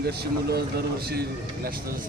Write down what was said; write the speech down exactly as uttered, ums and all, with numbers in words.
मुलं दरवर्षी नॅशनल.